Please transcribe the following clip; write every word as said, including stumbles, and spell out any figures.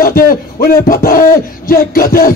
थे, उन्हें पता है ये गधे।